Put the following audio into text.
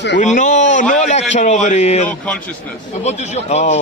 We no lecture over here. Your consciousness. And what does your Oh.